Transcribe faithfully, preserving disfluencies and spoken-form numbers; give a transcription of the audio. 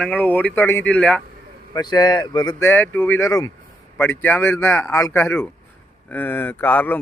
ഞങ്ങൾ ഓടിത്തുടങ്ങിയിട്ടില്ല. പക്ഷേ വെറുതെ ടൂ വീലറും പഠിക്കാൻ വരുന്ന ആൾക്കാരും ഏഹ് കാറിലും.